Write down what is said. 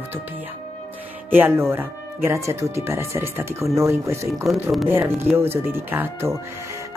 Utopia. E allora, grazie a tutti per essere stati con noi in questo incontro meraviglioso dedicato.